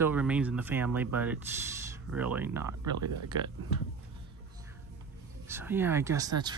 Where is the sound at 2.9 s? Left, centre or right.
Right.